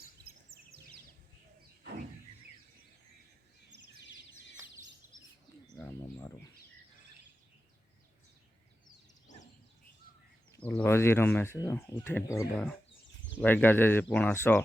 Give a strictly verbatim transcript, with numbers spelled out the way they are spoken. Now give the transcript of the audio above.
ગામ અમારું. ઓલો હજી રમે છે ઉઠીને પર બાર. વાગ્યા છે પોણા સો.